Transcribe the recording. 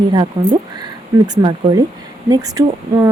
ನೀರು ಹಾಕ್ಕೊಂಡು ಮಿಕ್ಸ್ ಮಾಡ್ಕೊಳ್ಳಿ. ನೆಕ್ಸ್ಟು.